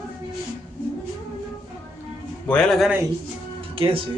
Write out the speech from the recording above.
বয়া লগা নাই, ঠিকে আছে।